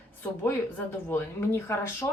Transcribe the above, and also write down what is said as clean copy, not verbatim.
Собою задоволена. Мені хорошо.